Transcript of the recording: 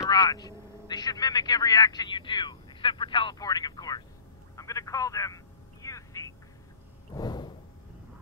Garage. They should mimic every action you do, except for teleporting, of course. I'm gonna call them U-Seeks.